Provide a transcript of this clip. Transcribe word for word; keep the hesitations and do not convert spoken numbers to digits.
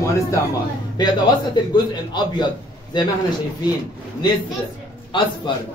والاستعمار. بيتوسط الجزء الأبيض زي ما إحنا شايفين نسر أصفر.